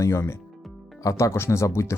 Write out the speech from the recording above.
Знайомі. А також не забудьте.